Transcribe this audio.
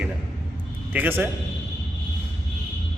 ঠিক আছে।